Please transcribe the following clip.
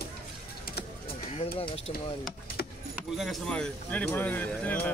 நம்மளுக்கு தான் கஷ்டமாக இருக்கு. உங்களுக்கு தான் கஷ்டமா இருக்குது. பின்னாடி போனால் பிரச்சனை இல்லை.